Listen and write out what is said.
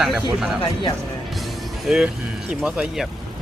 ตั้งแต่พ้นมาแล้ว ไซค์เหยียบเลย เออขี่มอเตอร์ไซค์เหยียบ